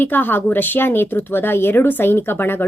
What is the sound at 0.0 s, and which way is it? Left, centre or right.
Speech, left.